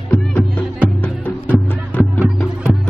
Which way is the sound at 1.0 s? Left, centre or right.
Centre.